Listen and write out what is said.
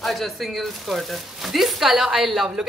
अच्छा, single skirt. This color I love. Look.